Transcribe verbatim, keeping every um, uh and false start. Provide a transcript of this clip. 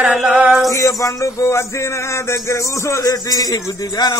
ఈ పండుకు వచ్చిన దగ్గర కూర్చోబెట్టి బుద్ధి జ్ఞానం.